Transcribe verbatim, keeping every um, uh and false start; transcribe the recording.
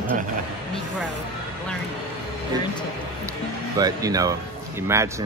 Negro, learn, learn to. But, you know, imagine.